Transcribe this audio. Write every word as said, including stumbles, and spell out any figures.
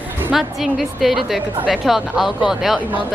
マッチングしているということで、今日の青コーデを妹。